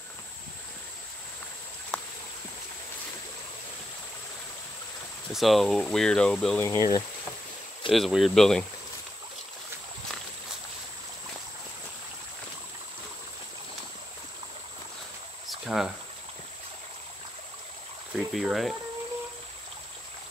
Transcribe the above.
This old weird old building here. It is a weird building. It's kind of creepy, right?